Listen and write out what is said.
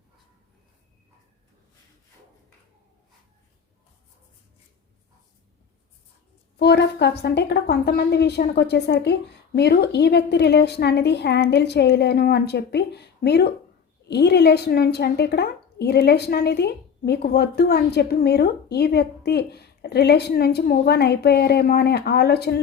Four of cups అంటే ఇక్కడ కొంతమంది విషయానికి వచ్చేసరికి మీరు ఈ వ్యక్తి రిలేషన్ అనేది హ్యాండిల్ చేయలేను అని చెప్పి మీరు ఈ రిలేషన్ నుంచి, అంటే ఇక్కడ ఈ రిలేషన్ అనేది మీకు వద్దు అని చెప్పి మీరు ఈ వ్యక్తి రిలేషన్ నుంచి మూవ్ ఆన్ అయిపోయారేమో అనే ఆలోచన.